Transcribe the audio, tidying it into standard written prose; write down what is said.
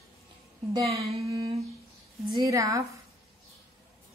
Then giraffe.